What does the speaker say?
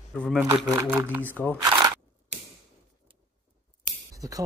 I remembered where all these go. So the car